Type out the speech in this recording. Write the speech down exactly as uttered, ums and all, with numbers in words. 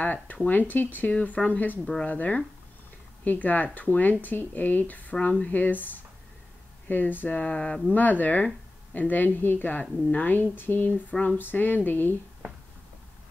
twenty-two from his brother. He got twenty-eight from his, his, uh, mother, and then he got nineteen from Sandy.